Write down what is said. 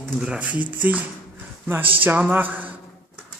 Graffiti na ścianach.